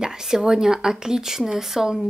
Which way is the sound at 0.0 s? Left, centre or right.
Centre.